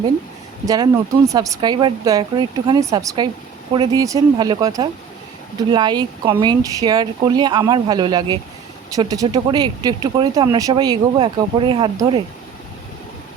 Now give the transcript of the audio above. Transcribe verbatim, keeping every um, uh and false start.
যারা নতুন সাবস্ক্রাইবার, দয়া করে একটুখানি সাবস্ক্রাইব করে দিয়েছেন, ভালো কথা। একটু like, comment, share করলে আমার ভালো লাগে। ছোট্ট ছোট্ট করে একটু একটু করে তো আমরা সবাই এগোবো একে অপরের হাত ধরে।